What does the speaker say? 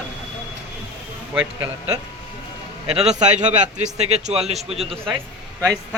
White কালারটা, এটারও size হবে 38 থেকে 44 পর্যন্ত সাইজ। প্রাইস।